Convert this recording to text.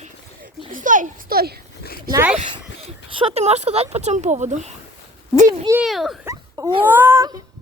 Стой, стой. Знаєш, що ти можеш сказати по цьому поводу? Дебіл! О!